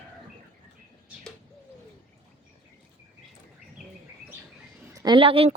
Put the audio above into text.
Ang laking.